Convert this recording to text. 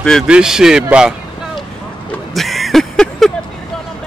This shit, bye.